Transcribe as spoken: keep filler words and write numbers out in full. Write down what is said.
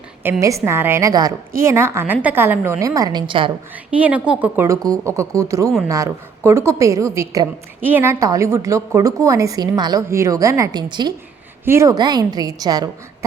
MS Narayana గారు. ఈయన అనంతకాలంలోనే మరణించారు. ఈయనకు ఒక కొడుకు, ఒక కూతురు ఉన్నారు. కొడుకు పేరు విక్రమ్. ఈయన టాలీవుడ్లో కొడుకు అనే సినిమాలో హీరోగా నటించి హీరోగా ఎంట్రీ ఇచ్చారు.